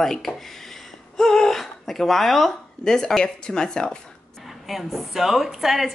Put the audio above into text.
Like a while. This is a gift to myself. I am so excited.